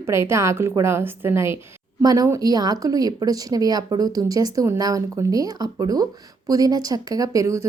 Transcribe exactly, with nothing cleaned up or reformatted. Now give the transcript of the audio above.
ఇప్పుడైతే ఆకులు కూడా వస్తున్నాయి. మనం ఈ ఆకులు ఎప్పుడు వచ్చినవి అప్పుడు తుంచేస్తూ ఉన్నామనుకోండి, అప్పుడు పుదీనా చక్కగా పెరుగుతుంది.